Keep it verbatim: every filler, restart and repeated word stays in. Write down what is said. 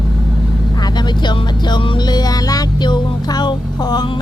พาท่านผู้ชมมาชมเรือลากจูงเข้าคลอง